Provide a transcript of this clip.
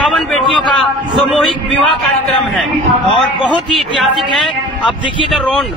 51 बेटियों का सामूहिक विवाह कार्यक्रम है और बहुत ही ऐतिहासिक है। अब देखिए इधर रोड।